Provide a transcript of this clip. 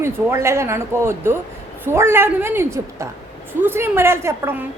మేము చూడలేదని అనుకోవద్దు, చూడలేనివే నేను చెప్తా, చూసి మర్యాద చెప్పడం.